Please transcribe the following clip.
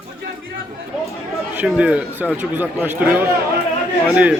Şimdi Selçuk uzaklaştırıyor. Ali.